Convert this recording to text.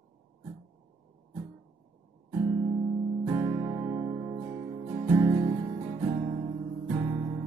(no speech)